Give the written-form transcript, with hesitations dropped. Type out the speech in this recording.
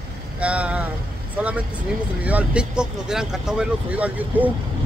Solamente subimos el video al TikTok, nos hubiera encantado verlo subido al YouTube.